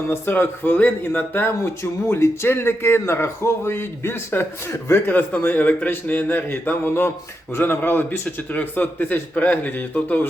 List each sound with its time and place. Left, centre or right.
0.1 s a man's voice: left
5.0 s speech: left